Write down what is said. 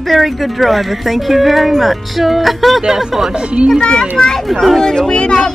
Very good driver, thank you very much. That's what she said. It's weird not.